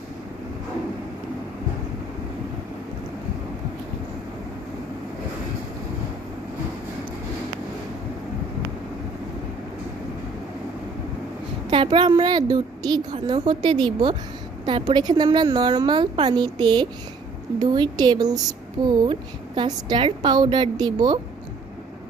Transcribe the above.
তারপর আমরা দুধটি ঘন হতে দিব। তারপর এখানে আমরা নর্মাল পানিতে 2 table spoon custard powder দিব।